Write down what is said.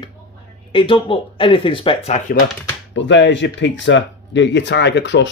It don't look anything spectacular, but there's your pizza, your tiger crust.